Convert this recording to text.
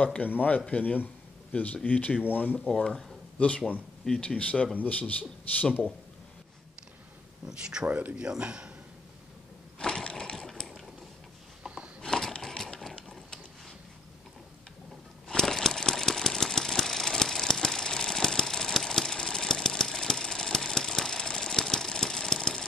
In my opinion, is the ET1 or this one, ET7. This is simple. Let's try it again.